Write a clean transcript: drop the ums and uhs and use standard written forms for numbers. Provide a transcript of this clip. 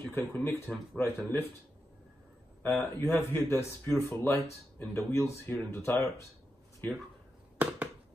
You can connect him right and left. You have here this beautiful light in the wheels here in the tires here.